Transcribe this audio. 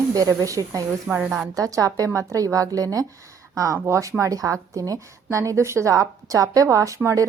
ಬೇರೆ ಬೆಡ್ಶೀಟ್ನ ಯೂಸ್ ಮಾಡೋಣ ಅಂತ. ಚಾಪೆ ಮಾತ್ರ ಇವಾಗಲೇ ವಾಶ್ ಮಾಡಿ ಹಾಕ್ತೀನಿ. ನಾನಿದು ಚಾಪೆ ವಾಶ್ ಮಾಡಿರೋ.